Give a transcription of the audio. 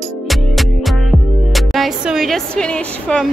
Guys, so we just finished from